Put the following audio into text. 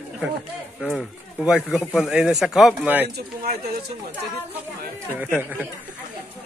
Pu Bai ko pawn ei nasa khawp mai.